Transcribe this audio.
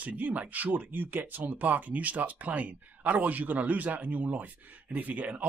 You make sure that you gets on the park and you starts playing. Otherwise, you're going to lose out in your life. And if you get an